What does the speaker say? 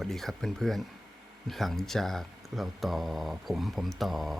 วัสดีครับเพื่อนๆ หลังจากเราต่อผมต่อ